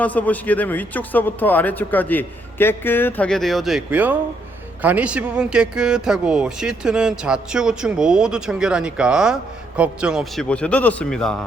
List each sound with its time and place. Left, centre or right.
0.0 s speech: centre